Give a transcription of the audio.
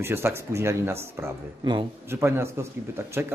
Się tak spóźniali na sprawy. No. Że pan Jaskowski by tak czekał.